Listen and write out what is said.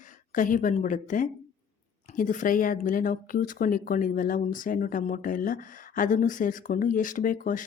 ಕಹಿ ಬಂದ್ಬಿಡುತ್ತೆ. ಇದು ಫ್ರೈ ಆದಮೇಲೆ ನಾವು ಕಿವುಚ್ಕೊಂಡು ಇಟ್ಕೊಂಡಿದ್ವಲ್ಲ ಹುಣಸೆಹಣ್ಣು, ಟೊಮೊಟೊ ಎಲ್ಲ, ಅದನ್ನು ಸೇರಿಸ್ಕೊಂಡು ಎಷ್ಟು ಬೇಕೋ ಅಷ್ಟು.